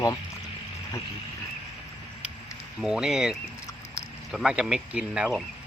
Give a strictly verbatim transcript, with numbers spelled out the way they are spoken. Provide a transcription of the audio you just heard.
ผม หมูนี่ ส่วนมากจะไม่กินนะครับผม